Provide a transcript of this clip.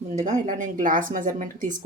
ముందుగా ఇలా నేను గ్లాస్ మెజర్మెంట్ తీసుకుంటున్నాను.